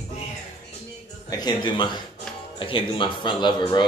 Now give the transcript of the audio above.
Damn. I can't do my front lever row.